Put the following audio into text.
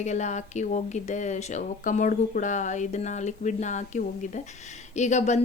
ಹಾಕಿ ಹೋಗಿದ್ದೆ. ಕಮೋಡ್ಗೂ ಕೂಡ ಇದನ್ನು ಲಿಕ್ವಿಡ್ನ ಹಾಕಿ ಹೋಗಿದ್ದೆ. ಈಗ ಬಂದು.